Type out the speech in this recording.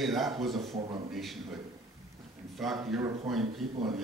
That was a form of nationhood. In fact, the Iroquoian people and the